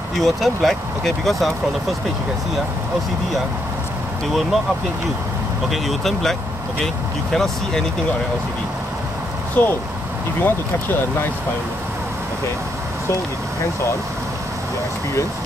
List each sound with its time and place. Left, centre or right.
0.2 s speech: centre
4.3 s speech: centre
5.7 s speech: centre
7.3 s speech: centre
9.6 s speech: left
13.1 s speech: left